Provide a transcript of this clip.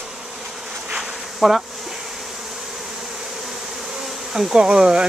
Voilà. Encore un